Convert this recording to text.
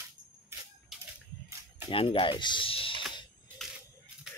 Yan guys.